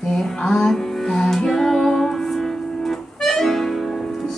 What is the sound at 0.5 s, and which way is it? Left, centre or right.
Music, centre.